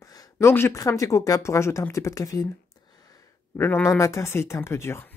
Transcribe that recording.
Donc j'ai pris un petit coca pour ajouter un petit peu de caféine. Le lendemain matin, ça a été un peu dur.